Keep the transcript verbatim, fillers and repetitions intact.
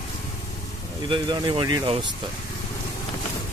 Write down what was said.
ഇത് ഇതാണ് ഈ വഴിയുടെ അവസ്ഥ.